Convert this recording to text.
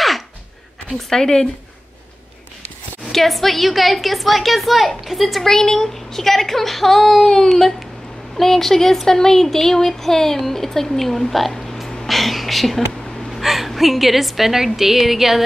I'm excited. Guess what, you guys? Guess what? Guess what? Because it's raining, he got to come home. And I actually get to spend my day with him. It's like noon, but actually we can get to spend our day together.